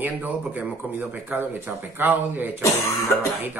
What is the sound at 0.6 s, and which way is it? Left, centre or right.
A man's voice, right.